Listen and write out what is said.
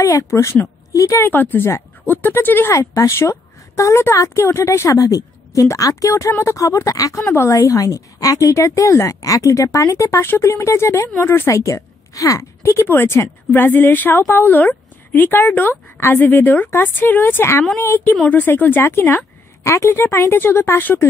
এক প্রশ্ন, লিটারে কত যায়? উত্তরটা যদি হয় 500, তাহলে তো আটকে ওঠাটাই স্বাভাবিক। কিন্তু আটকে ওঠার মতো খবর তো এখনো বলাই হয়নি। 1 লিটার তেল নয়, 1 লিটার পানিতে 500 কিলোমিটার যাবে মোটরসাইকেল। হ্যাঁ, ঠিকই পড়েছেন। ব্রাজিলের সাও পাওলোর রিকার্ডো আজেভেদোর কাছে রয়েছে এমনই একটি মোটরসাইকেল যা কিনা 1 লিটার পানিতে চলবে 500।